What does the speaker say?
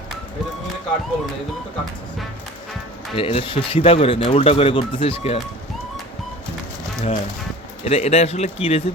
এটা তুমি কাট বলো না, এগুলো তো কাটছিস। এটা সিধা করে না, উল্টা করে করতেছিস কে? হ্যাঁ, এটা এটা আসলে কি রেসিপি?